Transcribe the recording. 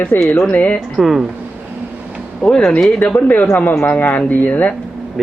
4รุ่นนี้ อืม อุ้ยเดี๋ยวนี้ Double Bell ทำออกมางานดีนะเนี่ย